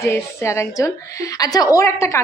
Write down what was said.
যে এসছে আর একজন। আচ্ছা, ওর একটা কাজ।